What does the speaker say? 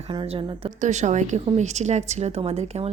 দেখানোর জন্য। তো সবাইকে খুব মিষ্টি লাগছিল, তোমাদের কেমন?